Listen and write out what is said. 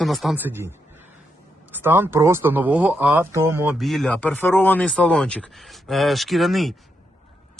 На стан сидінь. Стан просто нового автомобіля. Перфорований салончик, шкіряний.